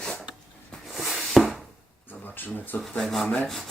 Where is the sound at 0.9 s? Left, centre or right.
Centre.